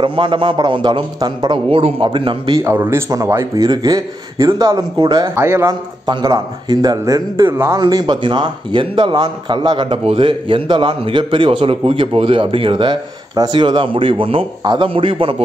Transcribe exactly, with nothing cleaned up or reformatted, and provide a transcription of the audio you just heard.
பிரம்மாண்டமான படம் வந்தாலும் தன் படம் ஓடும் அப்படின்னு நம்பி அவர் ரிலீஸ் பண்ண வாய்ப்பு இருக்குது. இருந்தாலும் கூட அயலான் தங்கலான் இந்த ரெண்டு லான்லையும் பார்த்தீங்கன்னா எந்த லான் கல்லா கட்ட போகுது, எந்த லான் மிகப்பெரிய வசூலை குவிக்க போகுது அப்படிங்கிறத ரசிகர்கள் தான் முடிவு பண்ணும். அதை முடிவு பண்ண.